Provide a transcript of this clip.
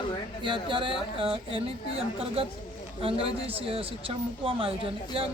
એ અત્યારે એનઈપી અંતર્ગત અંગ્રેજી શિક્ષણ મૂકવામાં આવ્યું છે અને એ.